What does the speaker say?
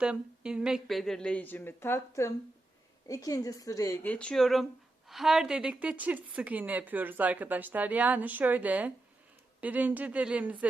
İlmek belirleyicimi taktım. İkinci sıraya geçiyorum. Her delikte çift sık iğne yapıyoruz arkadaşlar. Yani şöyle birinci deliğimize.